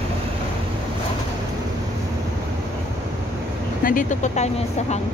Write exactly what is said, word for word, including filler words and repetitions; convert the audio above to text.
Nandito po tayo ngayon sa Hang.